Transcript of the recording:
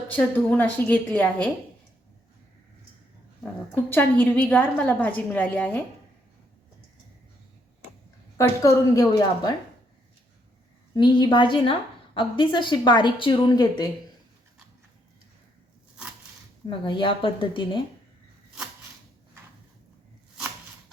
स्वच्छ धुवून अशी घेतली आहे. खूप छान हिरवीगार मला भाजी मिळाली आहे. कट करून घेऊया आपण. मी ही भाजी ना अगदीच अशी बारीक चिरून घेते. बघा या पद्धतीने.